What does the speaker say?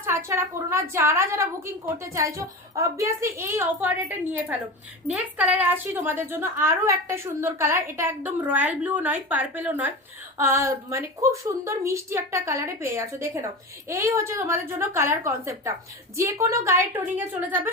ছাড়া করো না। যারা যারা বুকিং করতে চাইছো, অবভিয়াসলি এই অফার এটা নিয়ে ফেলো। নেক্সট কালারে আসি তোমাদের জন্য আরো একটা সুন্দর কালার। এটা একদম রয়্যাল ব্লু নয়, পার্পেলও নয়, মানে খুব সুন্দর মিষ্টি একটা কালারে পেয়ে যাচ্ছ। দেখে নাও, এই হচ্ছে তোমাদের জন্য কালার কনসেপ্টটা। যে কোনো গায়ের টোনিং এ চলে যাবে।